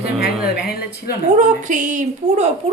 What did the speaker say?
Vanilla vanilla ছিল না। পুরো ক্রিম, পুরো।